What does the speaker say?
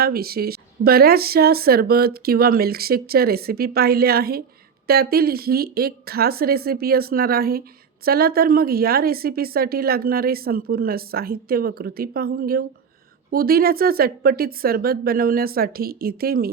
विशेष बऱ्याचशा सरबत किंवा मिल्कशेकच्या रेसिपी पाहिल्या आहे, त्यातील ही एक खास रेसिपी असणार आहे. चला तर मग या रेसिपीसाठी लागणारे संपूर्ण साहित्य व कृती पाहून घेऊ. पुदिन्याचा चटपटीत सरबत बनवण्यासाठी इथे मी